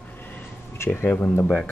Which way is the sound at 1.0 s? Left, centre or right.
Left.